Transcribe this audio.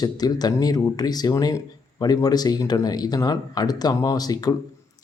தண்ணீர் ஊற்றி சிவனை வழிபாடு செய்கின்றனர். இதனால் அடுத்த அமாவாசைக்குள்.